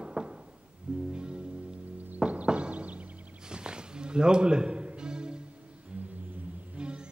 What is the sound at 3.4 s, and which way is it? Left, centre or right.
Music, right.